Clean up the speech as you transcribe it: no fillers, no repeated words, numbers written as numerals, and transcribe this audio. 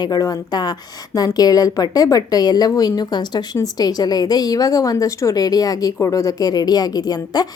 ಅಂತ ನಾನು ಕೇಳಲ್ಪಟ್ಟೆ. ಬಟ್ ಎಲ್ಲವೂ ಇನ್ನೂ ಕನ್ಸ್ಟ್ರಕ್ಷನ್ ಸ್ಟೇಜಲ್ಲೇ ಇದೆ. ಇವಾಗ ಒಂದಷ್ಟು ರೆಡಿಯಾಗಿ ಕೊಡೋದಕ್ಕೆ ರೆಡಿ ಆಗಿದೆಯಂತೆ.